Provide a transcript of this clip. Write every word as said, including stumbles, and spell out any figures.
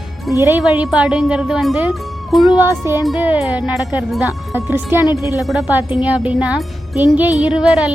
இறை வழிபாடுங்கிறது வந்து குழுவாக சேர்ந்து நடக்கிறது தான். கிறிஸ்டியானிட்டியில் கூட பார்த்தீங்க அப்படின்னா எங்கே இருவர்.